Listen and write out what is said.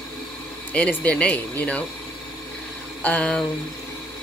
And it's their name, you know.